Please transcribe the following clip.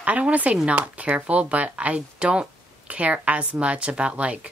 I don't want to say not careful, but I don't care as much about like